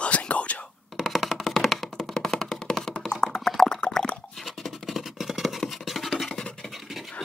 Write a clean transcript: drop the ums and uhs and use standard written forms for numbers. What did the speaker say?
Gloves and Gojo.